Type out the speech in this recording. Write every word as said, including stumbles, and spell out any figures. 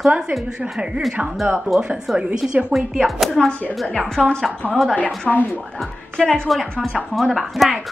Classic 就是很日常的裸粉色，有一些些灰调。四双鞋子，两双小朋友的，两双我的。先来说两双小朋友的吧，耐克。